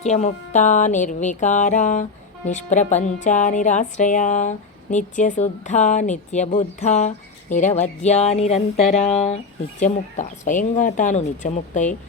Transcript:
నిత్యముక్తా నిర్వికారా నిష్ప్రపంచ నిరాశ్రయ నిత్యశుద్ధ నిత్యబుద్ధ నిరవధ్యా నిరంతర. నిత్యముక్త స్వయంగా తాను నిత్యముక్తై.